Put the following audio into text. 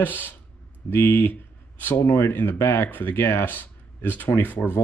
The solenoid in the back for the gas is 24 volts.